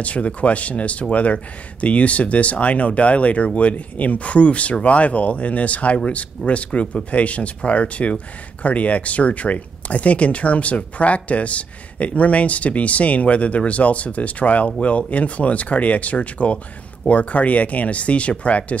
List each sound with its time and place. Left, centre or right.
0.0 s speech: left